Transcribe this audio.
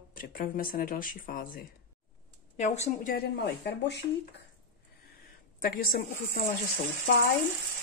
Připravíme se na další fázi. Já už jsem udělala jeden malý kerbošík, takže jsem ochutnala, že jsou fajn.